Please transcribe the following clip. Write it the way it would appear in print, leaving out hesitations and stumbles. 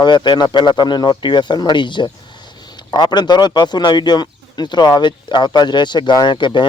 આવે તેના પહેલાં તમને નોટિફિકેશન મળી જાય. આપણે દરરોજ પશુના વિડીયો મિત્રો આવતા જ રહેશે, ગાય કે ભેંસ.